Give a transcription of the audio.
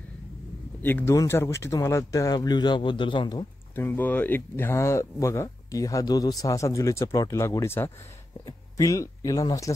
एक दोन चार गोष्टी तुम्हाला त्या ब्ल्यू जावाबद्दल सांगतो. तुम्ही एक ध्यान बघा की हा जो जो 6-7 जुलैचा प्लॉट लागवडीचा, पिल याला नसल्या.